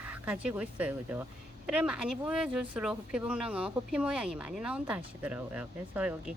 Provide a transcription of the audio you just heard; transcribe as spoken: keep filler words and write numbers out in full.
가지고 있어요. 그죠? 해를 많이 보여줄수록 호피복랑은 호피 모양이 많이 나온다 하시더라고요. 그래서 여기.